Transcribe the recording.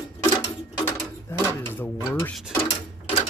That is the worst.